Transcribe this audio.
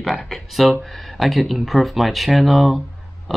Feedback so I can improve my channel.